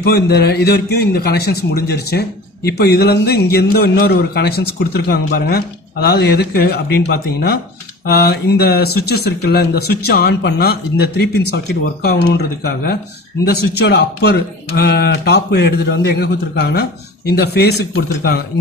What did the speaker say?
இப்போ இது வரைக்கும் இந்த கனெக்ஷன்ஸ் முடிஞ்சிருச்சு. இப்போ இதுலேருந்து இங்கேருந்து இன்னொரு ஒரு கனெக்ஷன்ஸ் கொடுத்துருக்காங்க பாருங்க. அதாவது எதுக்கு அப்படின்னு பார்த்தீங்கன்னா, இந்த சுவிட்சஸ் இருக்குல்ல, இந்த சுவிட்சை ஆன் பண்ணால் இந்த 3 பின் சாக்கெட் ஒர்க் ஆகணுன்றதுக்காக இந்த சுவிட்சோட அப்பர் டாப் எடுத்துகிட்டு வந்து எங்கே கொடுத்துருக்காங்கன்னா இந்த ஃபேஸுக்கு கொடுத்துருக்காங்க.